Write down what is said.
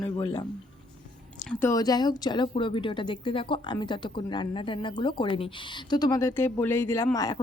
বললাম। তো যাই হোক, চলো পুরো ভিডিওটা দেখতে থাকো, আমি ততক্ষণ রান্নাগুলো করে নিই। তো তোমাদেরকে বলেই দিলাম এখন।